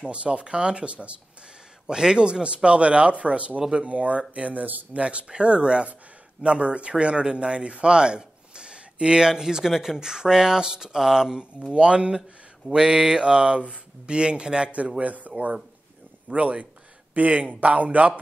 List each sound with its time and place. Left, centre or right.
0.0 s speech: right
1.9 s speech: right
2.2 s a man's voice: right
4.4 s speech: right
4.9 s a man's voice: right; by 11.4 s centre
11.7 s speech: right
12.2 s speech: centre
13.2 s speech: right
15.0 s speech: right
16.3 s a man's voice: right